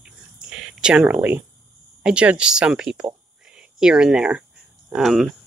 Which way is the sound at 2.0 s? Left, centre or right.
Centre.